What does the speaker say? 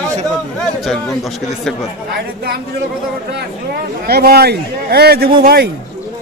4 মণ 10 KG set বাদ। এ ভাই, এ দেবু ভাই।